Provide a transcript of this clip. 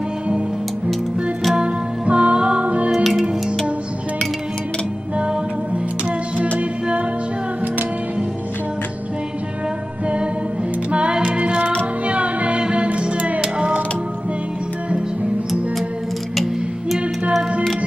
The dark hallway, some stranger you don't know has surely felt your pain. Some stranger out there might even own your name and say all the things that you said. You thought to.